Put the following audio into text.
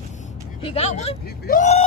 He got one?